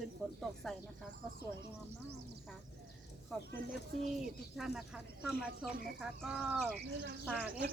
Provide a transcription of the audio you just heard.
ฝนตกใส่นะคะ ก็สวยงามมากนะคะ ขอบคุณ FC ทุกท่านนะคะที่เข้ามาชมนะคะ ก็ ฝาก